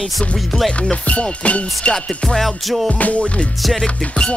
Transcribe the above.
So we letting the funk loose. Got the crowd jaw more energetic than crunk.